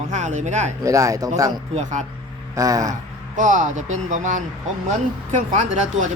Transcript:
25เลยไม่ได้ ไม่ได้ต้องตั้ง เราเผื่อขัด อ่า ก็จะเป็นประมาณผมเหมือนเครื่องฟ้านแต่ละตัวจะ